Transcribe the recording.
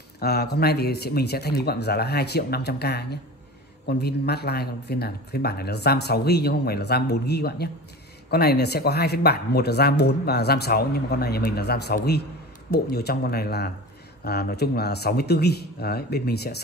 Hôm nay thì mình sẽ thanh lý bạn giá là 2.500.000 nhé. Con Vinmart Life, con phiên bản này là RAM 6GB chứ không phải là RAM 4GB các bạn nhé. Con này sẽ có hai phiên bản, một là RAM 4 và RAM 6, nhưng mà con này nhà mình là RAM 6GB. Bộ nhớ trong con này là nói chung là 64GB. Đấy, bên mình sẽ.